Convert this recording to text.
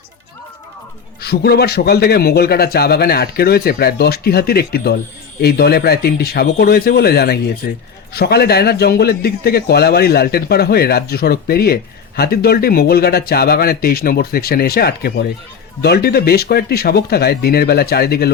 শুক্রবার সকাল থেকে মোগলকাটা চা বাগানে আটকে রয়েছে প্রায় 10টি হাতির একটি দল। এই দলে প্রায় 3টি শাবকও রয়েছে বলে জানা গিয়েছে। সকালে ডায়নার জঙ্গলের দিক থেকে কলাবাড়ি লালটেনপাড়া হয়ে রাজ্য সড়ক পেরিয়ে হাতির দলটি মোগলকাটা চা বাগানের 23 নম্বর সেকশনে এসে আটকে পড়ে। দলটিতে বেশ কয়েকটি শাবক থাকায় দিনের বেলা চারিদিকে।